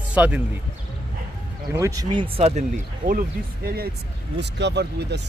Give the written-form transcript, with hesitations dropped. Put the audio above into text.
Suddenly, in which means suddenly, all of this area it was covered with a